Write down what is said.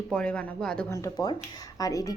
পরে বানাবো, আধ ঘন্টা পর। আর এদিকে।